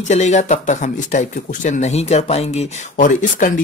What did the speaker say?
चलेगा तब तक हम इस टाइप के क्वेश्चन नहीं कर पाएंगे। और इस कंडीशन।